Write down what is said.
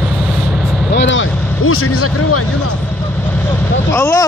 Давай, давай. Уши не закрывай, не надо. Аллах.